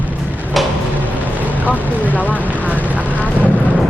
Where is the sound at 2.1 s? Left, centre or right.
Left.